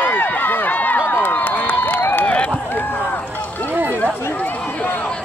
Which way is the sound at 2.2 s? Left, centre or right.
Left.